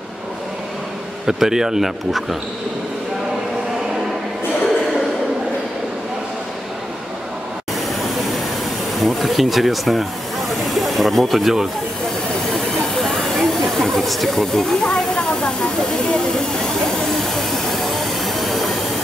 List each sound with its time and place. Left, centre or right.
1.2 s a man's voice: centre
9.0 s speech: centre
12.5 s hiss: centre
15.8 s speech: centre
16.6 s vehicle: centre